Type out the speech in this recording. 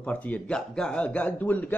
بارتيات كاع الدول.